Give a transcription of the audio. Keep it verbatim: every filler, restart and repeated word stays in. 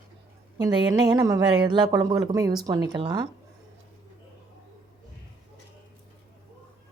இந்த எண்ணெயை நம்ம வேறு எல்லா குழம்புகளுக்குமே யூஸ் பண்ணிக்கலாம்.